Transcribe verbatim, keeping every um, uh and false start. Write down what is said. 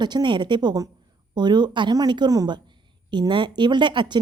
കുറച്ച് നേരത്തെ പോകും, ഒരു അരമണിക്കൂർ മുമ്പ്. ഇന്ന് ഇവളുടെ അച്ഛൻ.